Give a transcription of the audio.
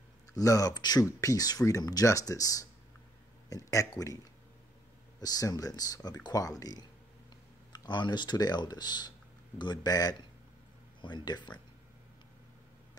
Love, truth, peace, freedom, justice, and equity, a semblance of equality. Honors to the elders, good, bad, or indifferent.